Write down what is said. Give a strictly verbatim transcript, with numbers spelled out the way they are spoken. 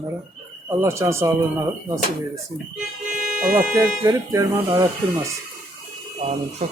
Allah can sağlığı nasip eylesin. Allah dert verip derman arattırmasın. Amin. Çok.